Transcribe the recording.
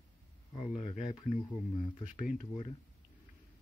Al rijp genoeg om verspeend te worden.